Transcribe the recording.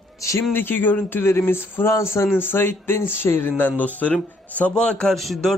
Şimdiki görüntülerimiz Fransa'nın Saint Denis şehrinden dostlarım. Sabaha karşı 4.